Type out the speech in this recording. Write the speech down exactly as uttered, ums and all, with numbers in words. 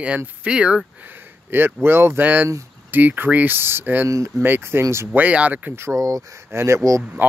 and fear, it will then decrease and make things way out of control, and it will